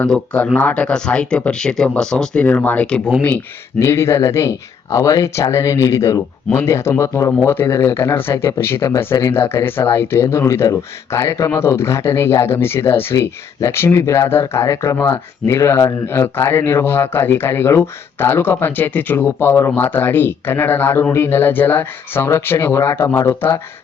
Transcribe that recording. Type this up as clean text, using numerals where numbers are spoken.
ಕರ್ನಾಟಕ ಸಾಹಿತ್ಯ ಪರಿಷತ್ ಎಂಬ ಸಂಸ್ಥೆ ನಿರ್ಮಾಣಕ್ಕೆ ಭೂಮಿ ನೀಡಿದಲ್ಲದೆ ಅವರೇ ಚಾಲನೆ ನೀಡಿದರು. ಮುಂದೆ 1935ರಲ್ಲಿ ಕನ್ನಡ ಸಾಹಿತ್ಯ ಪರಿಷತ್ ಎಂಬ ಹೆಸರಿನಿಂದ ಕರೆಸಲಾಯಿತು ಎಂದು ನುಡಿದರು. ಕಾರ್ಯಕ್ರಮದ ಉದ್ಘಾಟನೆಗೆ ಆಗಮಿಸಿದ ಶ್ರೀ ಲಕ್ಷ್ಮೀ ಬಿರಾದರ್, ಕಾರ್ಯಕ್ರಮ ಕಾರ್ಯನಿರ್ವಾಹಕ ಅಧಿಕಾರಿಗಳು, ತಾಲೂಕಾ ಪಂಚಾಯತಿ ಚಿಟಗುಪ್ಪ ಅವರು ಮಾತನಾಡಿ, ಕನ್ನಡ ನಾಡು ನುಡಿ ನೆಲ ಜಲ ಸಂರಕ್ಷಣೆ ಹೋರಾಟ ಮಾಡುತ್ತಾ.